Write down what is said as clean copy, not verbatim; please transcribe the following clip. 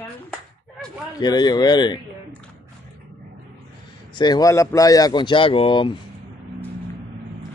Quiere llover. Se fue a la playa con Chago.